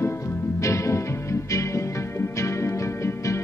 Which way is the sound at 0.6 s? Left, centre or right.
Left.